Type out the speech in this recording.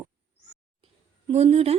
বন্ধুরা,